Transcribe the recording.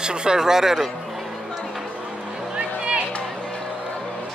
Right at her.